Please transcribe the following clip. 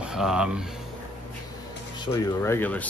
Show you a regular